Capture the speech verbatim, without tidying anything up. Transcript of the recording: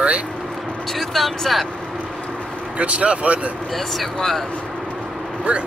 Two thumbs up. Good stuff, wasn't it? Yes, it was. We're,